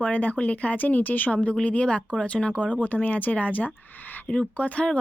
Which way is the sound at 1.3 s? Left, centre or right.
Left.